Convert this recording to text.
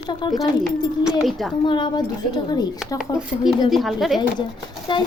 টাকার গাড়ি কিনতে গিয়ে তোমার আবার 200 টাকার এক্সট্রা খরচা হয়ে যাবে। হালকা রে। এটাই যা। তাই।